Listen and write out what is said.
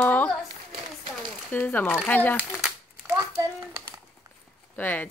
这个是什么？这是什么？我看一下。花生。对。